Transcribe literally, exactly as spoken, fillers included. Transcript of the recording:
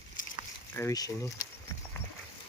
काय विषय नाही.